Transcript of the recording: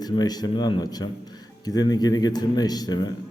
Getirme işlemini anlatacağım. Gideni geri getirme işlemi.